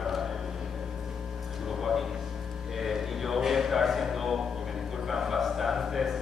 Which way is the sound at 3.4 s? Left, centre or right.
Centre.